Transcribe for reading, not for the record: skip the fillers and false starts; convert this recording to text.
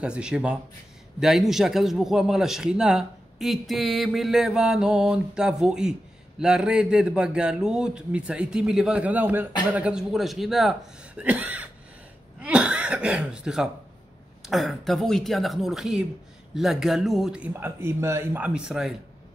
הזה, שמה? דהיינו שהקדוש ברוך הוא אמר לשכינה, איתי מלבנון תבואי, לרדת בגלות מצרים. איתי מלבנון, הכוונה אומר הקדוש ברוך הוא לשכינה, סליחה, תבואו איתי, אנחנו הולכים לגלות עם עם ישראל.